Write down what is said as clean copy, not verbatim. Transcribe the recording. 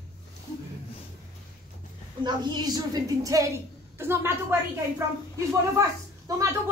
Well, now he's your Vinventeri. Does not matter where he came from. He's one of us. No matter what.